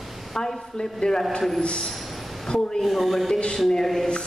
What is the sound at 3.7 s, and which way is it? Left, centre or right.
Speech, centre.